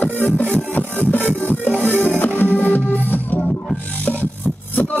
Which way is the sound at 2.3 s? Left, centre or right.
Left.